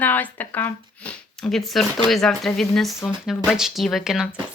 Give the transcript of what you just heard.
Ось така. Відсортую, завтра віднесу, в бачки викину це.